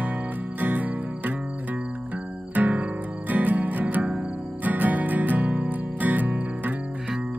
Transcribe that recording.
(no speech)